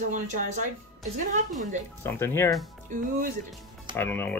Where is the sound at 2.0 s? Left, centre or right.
Centre.